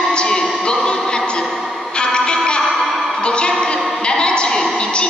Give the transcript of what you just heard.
35分発、白鷹571。